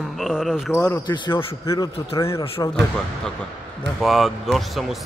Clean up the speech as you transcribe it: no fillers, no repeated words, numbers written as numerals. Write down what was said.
Razgovarao, ti si još u Pirotu, treniraš ovde. Tako je, tako je. Da. Pa došao sam u